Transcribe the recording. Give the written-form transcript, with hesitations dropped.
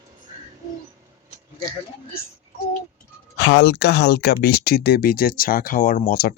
হালকা হালকা বৃষ্টিতে ভিজে চা খাওয়ার মজাটা।